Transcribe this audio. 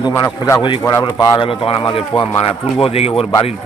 মানে খোঁজাখুঁজি করার পরে পাওয়া গেল। তখন আমাদের মানে পূর্ব দিকে ওর বাড়ির।